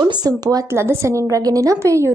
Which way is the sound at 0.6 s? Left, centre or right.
Right.